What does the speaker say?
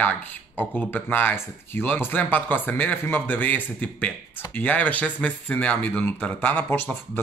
околу 15 кила. Последен пат кога се мерев имав 95. И ја еве 6 месеци немам идено у теретана, почнав да